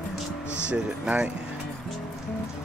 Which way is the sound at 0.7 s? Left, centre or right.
Right.